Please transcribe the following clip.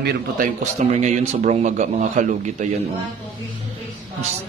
Meron po tayong customer ngayon, sobrang maga mga kalugit. Ayan oh.